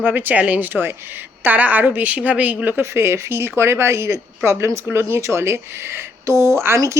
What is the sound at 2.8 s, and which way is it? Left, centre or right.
Speech, right.